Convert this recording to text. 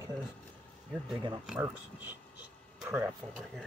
Because you're digging up Mercs and crap over here.